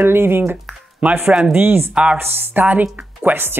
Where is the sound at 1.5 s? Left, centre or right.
Right.